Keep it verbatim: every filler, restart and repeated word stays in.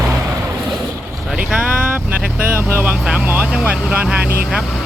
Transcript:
สวัสดีครับนาแทรกเตอร์อำเภอวังสามหมอจังหวัดอุดรธานีครับ